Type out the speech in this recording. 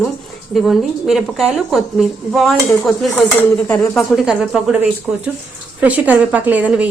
ఇదిగోండి మిరపకాయలు, కొత్తిమీర బాగుంటుంది. కొత్తిమీర కొంచెం ఉంది, కరివేపాకు ఉంటే కరివేపాకు కూడా వేసుకోవచ్చు. ఫ్రెష్ కరివేపాకు లేదని.